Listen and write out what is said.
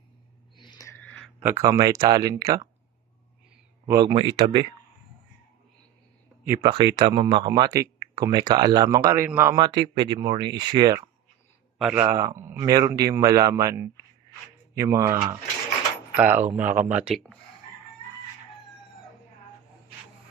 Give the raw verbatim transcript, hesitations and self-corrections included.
Pagka may talent ka, huwag mo itabi. Ipakita mo mga kamatik. Kung may kaalaman ka rin mga kamatik, pwede mo rin i-share para meron din malaman yung mga tao mga kamatik.